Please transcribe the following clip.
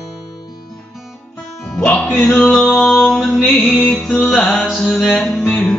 Walking along beneath the lights of that mirror.